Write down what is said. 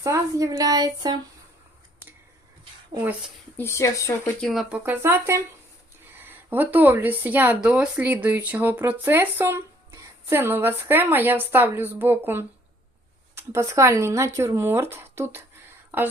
З'являється. Ось, і ще що хотіла показати. Готовлюсь я до слідуючого процесу. Це нова схема. Я вставлю збоку пасхальний натюрморт. Тут аж